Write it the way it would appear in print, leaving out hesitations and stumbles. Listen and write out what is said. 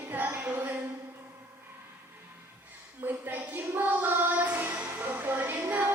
Хвилин. Ми такі молоді, по коліна.